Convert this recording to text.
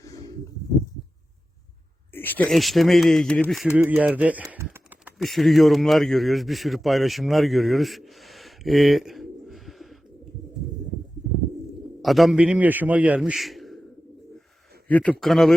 İşte eşleme ile ilgili bir sürü yerde bir sürü yorumlar görüyoruz, bir sürü paylaşımlar görüyoruz. Adam benim yaşıma gelmiş. YouTube kanalı.